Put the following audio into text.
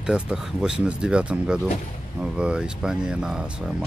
Тестах в 89 году в Испании на своем.